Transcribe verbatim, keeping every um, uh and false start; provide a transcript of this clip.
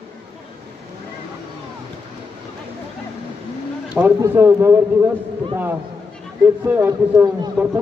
अडतिसौँ मगर दिवस तथा एक सय अडतिसौँ प्रथम।